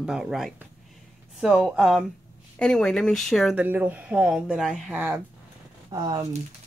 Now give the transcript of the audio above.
About ripe. So anyway, let me share the little haul that I have.